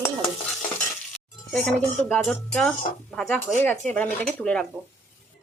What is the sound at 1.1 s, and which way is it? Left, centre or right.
Speech, centre.